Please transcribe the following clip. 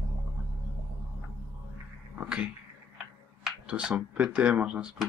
Okej. Tu są pyty, można spróbować.